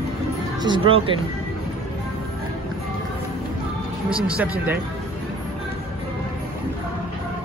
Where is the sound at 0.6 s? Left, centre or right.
Centre.